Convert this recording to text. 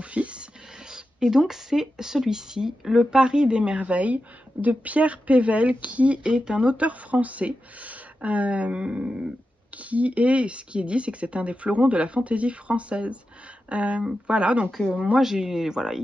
Fils. Et donc c'est celui-ci, Le Paris des merveilles, de Pierre Pevel, qui est un auteur français, ce qui est dit, c'est que c'est un des fleurons de la fantaisie française. Voilà, donc moi j'ai, voilà,